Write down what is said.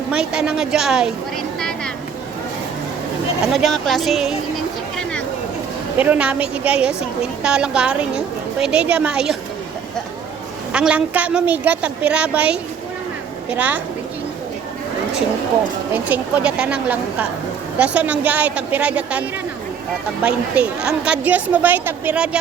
May tana nga dya ay? 40 lang. Ano dya nga klase? Intsik ra, ma'am. Pero nami gid dya, 50 lang garing, eh. Pwede dya maayo. Ang langka mo, miga, tagpira bay? Pira? 25. 25 dya tana ang langka. Dason ang dya ay, tagpira dya tana? O, tag-20. Ang kadyos mo bay, tagpira dya?